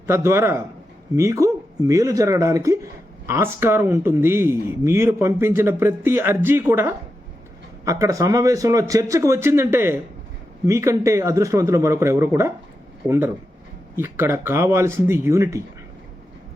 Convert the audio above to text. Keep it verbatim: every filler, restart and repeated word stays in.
తద్వారా మీకు మేలు జరగడానికి ఆస్కారం ఉంటుంది. మీరు పంపించిన ప్రతి అర్జీ కూడా అక్కడ సమావేశంలో చర్చకు వచ్చిందంటే మీకంటే అదృష్టవంతులు మరొకరు ఎవరు కూడా ఉండరు. ఇక్కడ కావాల్సింది యూనిటీ.